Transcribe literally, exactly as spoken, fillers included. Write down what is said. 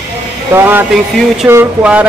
Ito ang ating future.